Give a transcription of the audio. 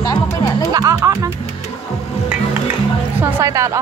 ដាក់មកពីអ្នកនេះ ដាក់អត់អត់ណាសង្ស័យតែអត់។